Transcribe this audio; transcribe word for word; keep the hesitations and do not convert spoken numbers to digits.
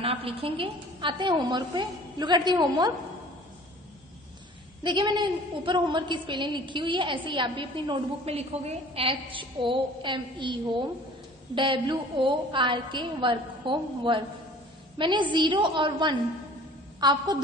आप लिखेंगे। आते हैं होमवर्क पे। Look at the homework. देखिए, मैंने ऊपर होमवर्क की स्पेलिंग लिखी हुई है, ऐसे ही आप भी अपनी नोटबुक में लिखोगे। H O M E home, W O R K work, home work. मैंने जीरो और वन आपको।